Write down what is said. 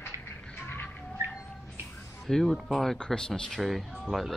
Who would buy a Christmas tree like